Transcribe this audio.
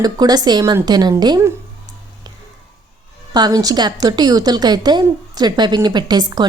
కూడా సేమ్ అంతేనండి. పావించి గ్యాప్ తోటి యువతలకైతే థ్రెడ్ పైపింగ్ని పెట్టేసుకోండి.